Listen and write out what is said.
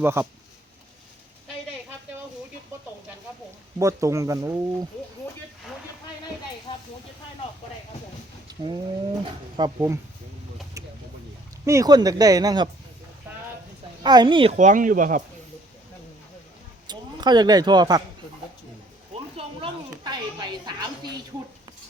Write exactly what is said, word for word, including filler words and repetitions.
บ่ครับ ใส่ได้ครับ แต่ว่าหูยึดบ่ตรงกันครับผม บ่ตรงกันโอ้ หูหูยึดหูยึดภายในได้ครับ หูยึดภายนอกก็ได้ครับผม โอ้ครับผม มีคนอยากได้นะครับ อ้ายมีของอยู่บ่ครับ เขาอยากได้ท่อผัก ผมส่งลงไต่ไปสามสี่ชุด